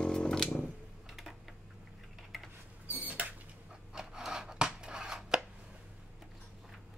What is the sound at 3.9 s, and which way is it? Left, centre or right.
Chopping, centre.